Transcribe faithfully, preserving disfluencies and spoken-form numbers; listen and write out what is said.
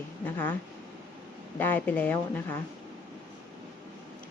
นะคะ ได้ไปแล้วนะคะ